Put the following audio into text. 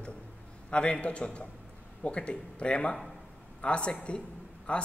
అవేంటో చూద్దాం. 1 ప్రేమ, ఆసక్తి.